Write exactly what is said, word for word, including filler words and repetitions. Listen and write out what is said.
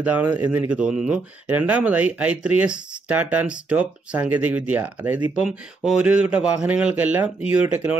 ഇതാണ് എന്നെനിക്ക് തോന്നുന്നു. രണ്ടാമതായി I three S start and stop സാങ്കേതികവിദ്യ. അതായത് ഇപ്പം ഒരുവിധപ്പെട്ട വാഹനങ്ങൾക്കെല്ലാം ഈ ഒരു ടെക്നോളജി.